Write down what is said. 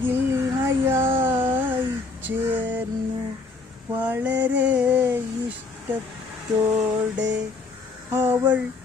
ഇണയായി ചേർന്നു വളരെ ഇഷ്ടത്തോടെ അവൾ.